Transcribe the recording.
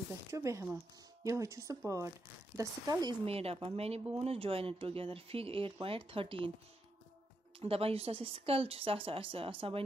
پٮ۪ٹھ چھُ بیٚہوان۔ یِہوٚے چھُ سُہ part. The skull is made up of many bones joined together, Fig 8.13۔ دَپان یُس ہسا سکل چھُ، سُہ ہسا آسان۔